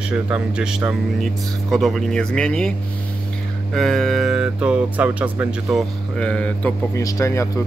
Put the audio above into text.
Się tam gdzieś tam nic w hodowli nie zmieni, to cały czas będzie to pomieszczenia,